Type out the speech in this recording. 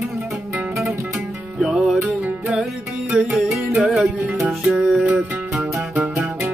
Yarın derdine düşer.